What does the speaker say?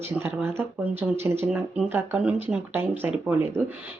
వచ్చిన తర్వాత కొంచెం చిన్న చిన్న, ఇంకా అక్కడ నుంచి నాకు టైం సరిపోలేదు.